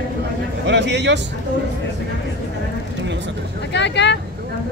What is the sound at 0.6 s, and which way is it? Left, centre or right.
Speech, right.